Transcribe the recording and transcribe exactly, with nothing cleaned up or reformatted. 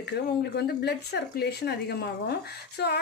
உங்களுக்கு வந்து blood circulation அதிகமாகும். ஸோ.